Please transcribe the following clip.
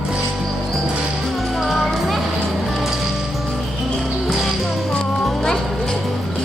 มองไหม มองไหม